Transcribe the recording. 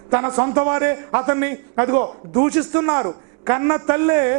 తన సొంత వారే అతన్ని అదిగో దూషిస్తున్నారు. కన్న తల్లే.